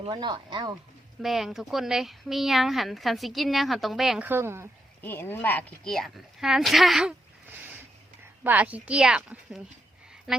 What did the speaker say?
บ่น้อยเอ้า แบ่งทุกคนเลย มีหยังหัน คันสิกินหยังหันต้องแบ่งครึ่ง อีอันบ้าขี้เกียจ หารสาม บ้าขี้เกียจ นี่ น